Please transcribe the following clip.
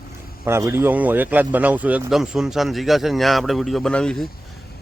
પણ આ વિડીયો હું એકલા જ બનાવું છું. એકદમ સુનસાન જગ્યા છે, ત્યાં આપણે વિડીયો બનાવી છે.